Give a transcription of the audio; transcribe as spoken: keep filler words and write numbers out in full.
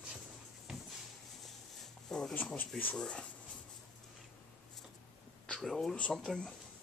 Oh, this must be for a drill or something.